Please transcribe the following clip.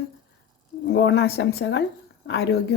ഓണാശംസകൾ. ആരോഗ്യം.